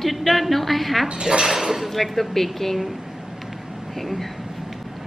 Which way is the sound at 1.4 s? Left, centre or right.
Centre.